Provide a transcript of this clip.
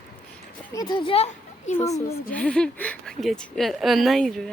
Yiğit Hoca, İmamlı Hoca. Geç. Önden yürü.